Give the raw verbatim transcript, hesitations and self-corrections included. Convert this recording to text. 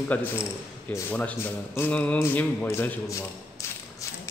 까지도 이렇게 원하신다면 응응응님 뭐 이런 식으로 막.